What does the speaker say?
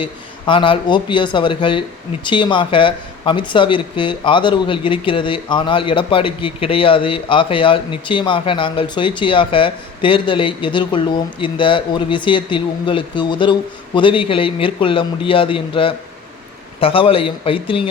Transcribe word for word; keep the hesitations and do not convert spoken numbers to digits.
ஆனால் ஓபிஎஸ் அவர்கள் நிச்சயமாக அமித்ஷாவிற்கு ஆதரவுகள் இருக்கிறது, ஆனால் எடப்பாடிக்கு கிடையாது. ஆகையால் நிச்சயமாக நாங்கள் சுயேட்சையாக தேர்தலை எதிர்கொள்வோம். இந்த ஒரு விஷயத்தில் உங்களுக்கு உதவு உதவிகளை மேற்கொள்ள முடியாது என்ற தகவலையும் வைத்திலிங்கம்.